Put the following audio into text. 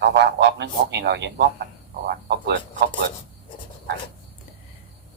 เขาว่าออก16นี่เราเห็นบ่มันเขาว่าเขาเปิด อัน